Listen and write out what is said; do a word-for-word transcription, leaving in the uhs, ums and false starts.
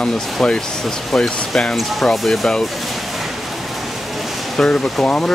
On this place, this place spans probably about a third of a kilometer.